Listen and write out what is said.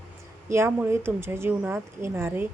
यामुळे तुमच्या जीवनात येणारे.